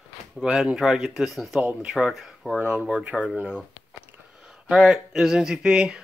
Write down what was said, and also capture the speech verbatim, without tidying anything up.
We'll go ahead and try to get this installed in the truck for an onboard charger now. Alright, this is N C P.